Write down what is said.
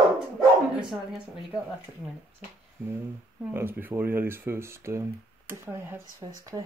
Well, he hasn't really got that at the minute, has he? No, that was before he had his first. Before he had his first clip.